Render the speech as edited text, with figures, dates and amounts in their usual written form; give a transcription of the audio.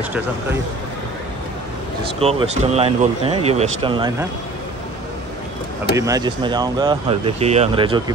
Station का ये, जिसको वेस्टर्न लाइन बोलते हैं, ये वेस्टर्न लाइन है। अभी मैं जिसमें जाऊंगा, और देखिए ये अंग्रेज़ों की।